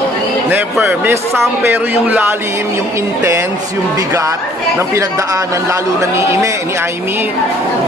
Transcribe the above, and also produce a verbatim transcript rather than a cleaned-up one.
Never. May some, pero yung lalim, yung intense, yung bigat ng pinagdaanan, lalo na ni Ime, ni Amy.